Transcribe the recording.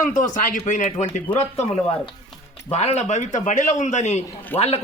తో సాగిపోయినటువంటి గురత్తముల వారు బాలల భవిత బడిలో ఉందని వాళ్లకు.